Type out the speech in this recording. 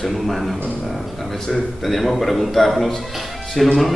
Humana, ¿verdad? A veces tendríamos que preguntarnos si el humano